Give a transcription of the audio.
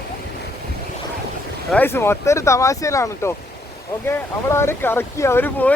Guys മൊത്തം ഒരു തമാശയിലാണ് കേട്ടോ. ഓക്കെ, നമ്മളവരെ കറക്കി അവര് പോയി.